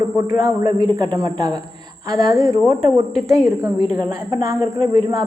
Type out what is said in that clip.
போட்டுலாம் உள்ள வீடு கட்ட மாட்டாங்க. அதாவது ரோட்டை ஒட்டித்தான் இருக்கும் வீடுகள்லாம். இப்போ நாங்கள் இருக்கிற வீடுலாம்.